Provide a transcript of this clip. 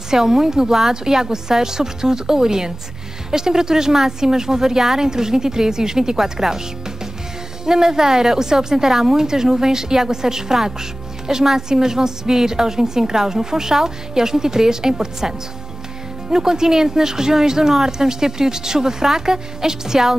Céu muito nublado e aguaceiros, sobretudo ao oriente. As temperaturas máximas vão variar entre os 23 e os 24 graus. Na Madeira, o céu apresentará muitas nuvens e aguaceiros fracos. As máximas vão subir aos 25 graus no Funchal e aos 23 em Porto Santo. No continente, nas regiões do norte, vamos ter períodos de chuva fraca, em especial